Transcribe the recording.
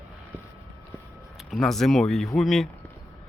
На зимовій гумі.